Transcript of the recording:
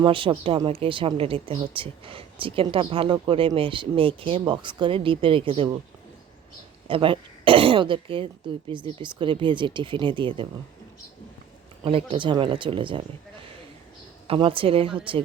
আমার সবটা আমাকে সামলে নিতে হচ্ছে। চিকেনটা ভালো করে মেখে বক্স করে ডিপে রেখে দেবো। এবার ওদেরকে দুই পিস দুই পিস করে ভেজে টিফিনে দিয়ে দেব। অনেকটা ঝামেলা চলে যাবে। আমার ছেলে হচ্ছে।